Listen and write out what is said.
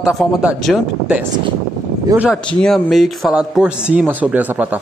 Plataforma da JumpTask. Eu já tinha meio que falado por cima sobre essa plataforma.